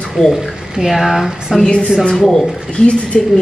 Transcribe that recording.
Talk. Yeah, We used to talk. He used to take me.